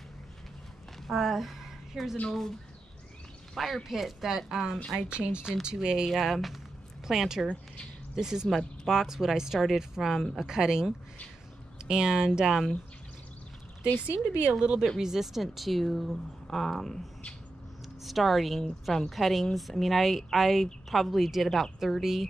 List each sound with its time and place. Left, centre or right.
1.0 s a woman's voice: centre
2.2 s speech: centre
3.5 s speech: centre
4.9 s speech: right
6.1 s speech: centre
8.5 s speech: centre
14.6 s speech: centre
18.0 s speech: centre